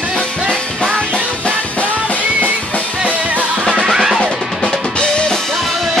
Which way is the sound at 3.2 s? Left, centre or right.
Right.